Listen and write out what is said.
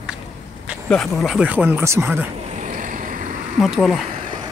لاحظوا لاحظوا يا اخوان القسم هذا مطولة.